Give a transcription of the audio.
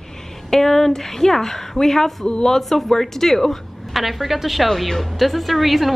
And yeah, we have lots of work to do. And I forgot to show you, this is the reason.